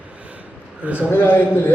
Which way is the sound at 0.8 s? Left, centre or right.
Right.